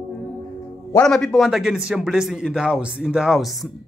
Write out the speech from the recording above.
What are my people want again is Shem Blessing in the house, in the house.